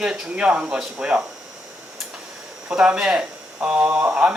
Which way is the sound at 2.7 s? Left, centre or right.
Centre.